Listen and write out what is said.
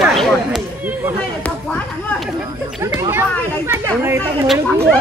Hôm nay tóc mới nó.